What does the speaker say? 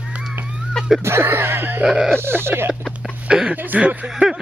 Shit.